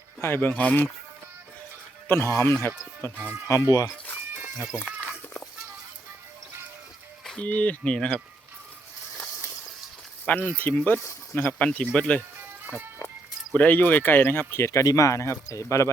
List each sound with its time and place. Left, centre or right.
0.2 s speech: left
2.0 s speech: left
3.5 s speech: left
4.9 s a sound: centre
7.3 s speech: centre
10.2 s speech: centre
11.6 s speech: centre
12.4 s music: right
13.5 s speech: left